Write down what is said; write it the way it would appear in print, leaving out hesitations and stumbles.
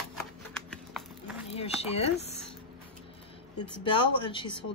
And here she is. It's Belle, and she's holding